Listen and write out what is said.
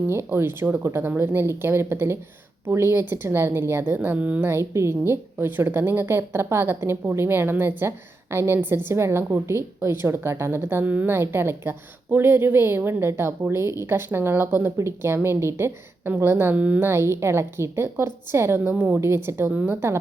ഒഴിച്ചു കൊടുക്കും കേട്ടോ. നമ്മളൊരു നെല്ലിക്ക വലുപ്പത്തിൽ പുളി വെച്ചിട്ടുണ്ടായിരുന്നില്ലേ, അത് നന്നായി പിഴിഞ്ഞ് ഒഴിച്ചു കൊടുക്കുക. നിങ്ങൾക്ക് എത്ര പാകത്തിന് പുളി വേണമെന്ന് വെച്ചാൽ അതിനനുസരിച്ച് വെള്ളം കൂട്ടി ഒഴിച്ചു കൊടുക്കുക കേട്ടോ. എന്നിട്ട് നന്നായിട്ട് ഇളക്കുക. പുളി ഒരു വേവുണ്ട് കേട്ടോ. പുളി ഈ കഷ്ണങ്ങളിലൊക്കെ ഒന്ന് പിടിക്കാൻ വേണ്ടിയിട്ട് നമ്മൾ നന്നായി ഇളക്കിയിട്ട് കുറച്ച് നേരം ഒന്ന് മൂടി വെച്ചിട്ട് ഒന്ന്.